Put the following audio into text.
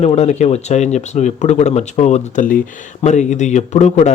ఇవ్వడానికే వచ్చాయని చెప్పేసి నువ్వు ఎప్పుడు కూడా మర్చిపోవద్దు తల్లి. మరి ఇది ఎప్పుడూ కూడా.